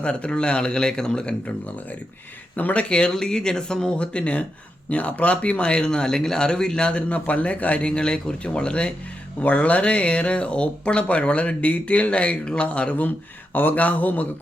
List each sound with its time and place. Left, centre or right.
0.0 s speech: centre
2.6 s speech: left
2.9 s speech: centre
7.9 s speech: centre
13.5 s speech: left